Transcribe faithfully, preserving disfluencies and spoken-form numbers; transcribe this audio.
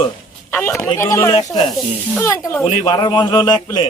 এগুলো হলো একটা পনির বাটার মশলা হলো এক প্লেট।